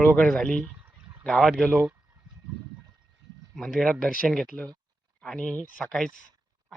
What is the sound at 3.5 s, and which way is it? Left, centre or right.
Speech, centre.